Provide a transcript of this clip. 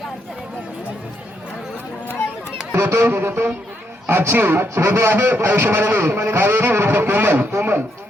देतो. आजची वधू आहे आयुष्यमाननी कावेरी उर्फ कोमल. कोमल.